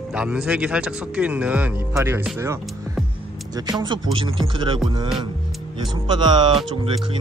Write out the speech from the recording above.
남색이 살짝 섞여 있는 이파리가 있어요. 이제 평소 보시는 핑크드래곤은 손바닥 정도의 크기.